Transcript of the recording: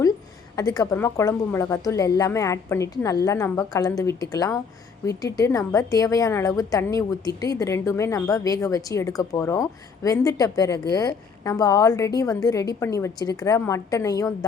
அதுக்கப்புறமா குழம்பு மிளகாத்தூள் எல்லாமே ஆட் பண்ணிவிட்டு நல்லா நம்ம கலந்து விட்டுக்கலாம். விட்டுட்டு நம்ம தேவையான அளவு தண்ணி ஊற்றிட்டு இது ரெண்டுமே நம்ம வேக வச்சு எடுக்க போகிறோம். வெந்துட்ட பிறகு நம்ம ஆல்ரெடி வந்து ரெடி பண்ணி வச்சுருக்கிற மட்டனையும்.